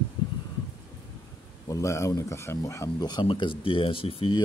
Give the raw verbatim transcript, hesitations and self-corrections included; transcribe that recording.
والله يعاونك أخي محمد، واخا ما كتديهاش فيا.